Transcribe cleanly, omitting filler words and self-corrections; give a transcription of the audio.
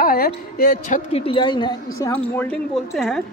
है, ये छत की डिजाइन है, इसे हम मोल्डिंग बोलते हैं।